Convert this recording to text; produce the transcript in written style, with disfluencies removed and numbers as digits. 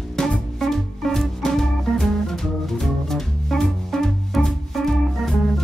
(no speech)